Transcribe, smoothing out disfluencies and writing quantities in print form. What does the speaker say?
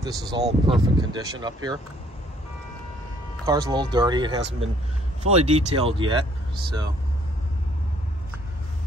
This is all in perfect condition up here. Car's a little dirty. It hasn't been fully detailed yet, so.